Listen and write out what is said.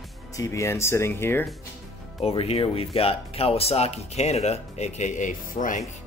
TBN sitting here. Over here we've got Kawasaki Canada, aka Frank.